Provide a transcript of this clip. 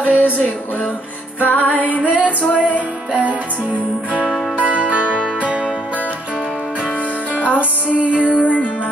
Is it will find its way back to you. I'll see you in my